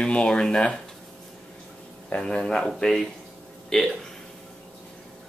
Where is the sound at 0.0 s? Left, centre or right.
Centre.